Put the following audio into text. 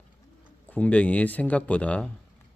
군뱅이 생각보다.